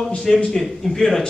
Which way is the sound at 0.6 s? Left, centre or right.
Centre.